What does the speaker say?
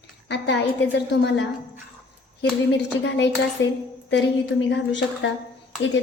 आता इथे जर तुम्हाला हिरवी मिरची घालायची असेल तरीही तुम्ही घालू शकता. इथे.